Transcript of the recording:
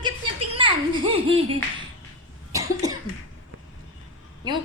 Cute niya tingnan. Yung